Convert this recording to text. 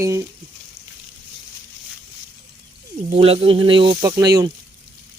Bulag ang hinayupak na yun.